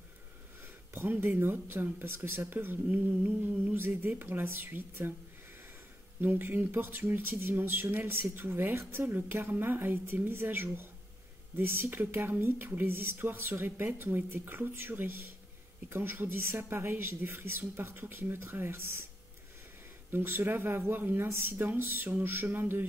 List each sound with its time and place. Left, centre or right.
0.9 s speech: right
6.2 s speech: right
20.1 s speech: right